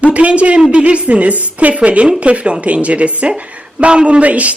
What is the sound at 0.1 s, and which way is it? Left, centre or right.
A woman's voice, right.